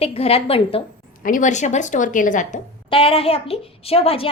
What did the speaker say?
ते घरात बनतं आणि वर्षभर स्टोअर केलं जातं. तयार आहे आपली शेवभाजी.